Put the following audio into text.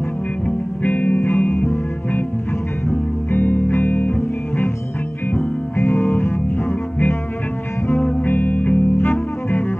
(no speech)